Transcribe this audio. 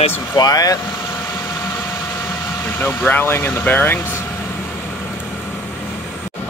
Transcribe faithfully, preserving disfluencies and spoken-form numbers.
Nice and quiet. There's no growling in the bearings.